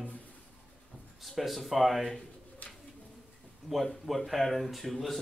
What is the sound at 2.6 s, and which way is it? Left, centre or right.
Bird, left.